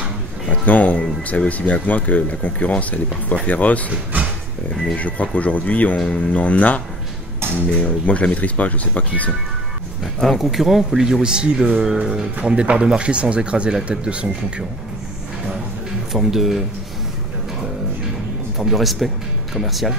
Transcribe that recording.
Maintenant, vous savez aussi bien que moi que la concurrence, elle est parfois féroce, mais je crois qu'aujourd'hui, on en a, mais moi je la maîtrise pas, je sais pas qui ils sont. Un concurrent, on peut lui dire aussi de prendre des parts de marché sans écraser la tête de son concurrent. Voilà. Une forme de respect commercial.